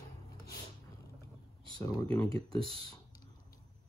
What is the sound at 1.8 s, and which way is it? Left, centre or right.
Speech, centre.